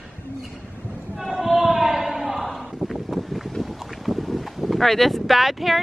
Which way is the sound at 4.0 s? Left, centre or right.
Centre.